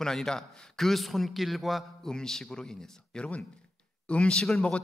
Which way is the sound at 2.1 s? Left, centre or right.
Centre.